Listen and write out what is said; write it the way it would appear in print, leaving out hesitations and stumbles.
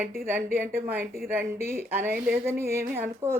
ఇంటికి రండి అంటే మా ఇంటికి రండి అనే లేదని ఏమీ అనుకో.